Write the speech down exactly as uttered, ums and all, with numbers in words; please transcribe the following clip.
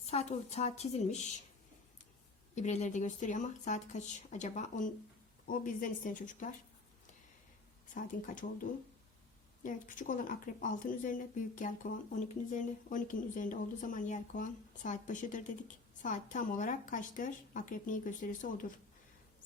Saat, o saat çizilmiş. İbreleri de gösteriyor ama saat kaç acaba? On, o bizden isteyen çocuklar. Saatin kaç olduğu. Evet, küçük olan akrep altın üzerinde, büyük yelkovan on ikinin üzerinde. on ikinin üzerinde olduğu zaman yelkovan saat başıdır dedik. Saat tam olarak kaçtır? Akrep neyi gösterirse odur.